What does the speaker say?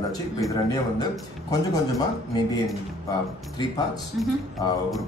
இப்போ இது ரெண்டையும் வந்து கொஞ்சம் கொஞ்சமாக maybe in three parts ஒரு.